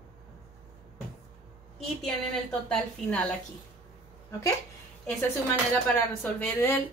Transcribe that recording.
Y tienen el total final aquí. ¿Ok? Esa es su manera para resolver el